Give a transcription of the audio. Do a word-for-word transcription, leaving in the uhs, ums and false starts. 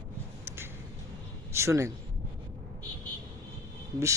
শুনেন।